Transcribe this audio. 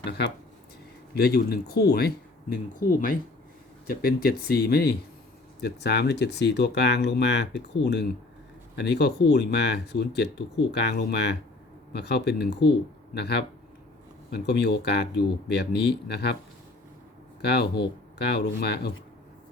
นะครับ เหลืออยู่ 1 คู่ไหม1คู่ไหม จะเป็น 74ไหมนี่73หรือ74 ตัวกลางลงมาเป็นคู่หนึ่ง อันนี้ก็คู่นี้มา 07 ตัวคู่กลางลงมา มาเข้าเป็น 1 คู่นะครับ มันก็มีโอกาสอยู่แบบนี้นะครับ 96 9 ลงมาเอา